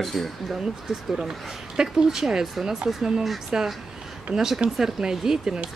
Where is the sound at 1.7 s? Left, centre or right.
Centre.